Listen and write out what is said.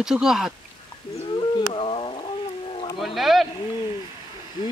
这个还 Golden.